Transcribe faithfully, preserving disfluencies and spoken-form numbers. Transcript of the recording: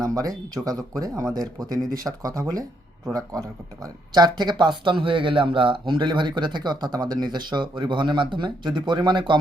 নাম্বারে যোগাযোগ করে আমাদের প্রতিনিধির সাথে কথা বলে প্রোডাক্ট অর্ডার করতে পারেন। চার থেকে পাঁচ টন হয়ে গেলে আমরা হোম ডেলিভারি করে থাকি, অর্থাৎ আমাদের নিজস্ব পরিবহনের মাধ্যমে। যদি পরিমাণে কম।